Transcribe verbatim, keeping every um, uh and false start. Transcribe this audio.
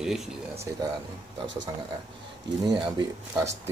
Ya, saya dah ni, tak usah sangat lah. Ini ambil plastik.